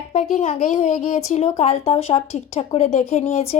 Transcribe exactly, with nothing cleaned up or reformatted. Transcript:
Packing আগেই হয়ে গিয়েছিল, কাল তাও সব ঠিকঠাক করে দেখে নিয়েছে।